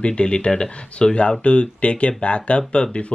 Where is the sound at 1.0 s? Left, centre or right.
Left.